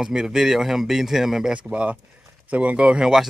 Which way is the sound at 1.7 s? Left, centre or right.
Centre.